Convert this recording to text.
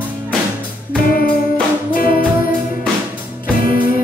No more.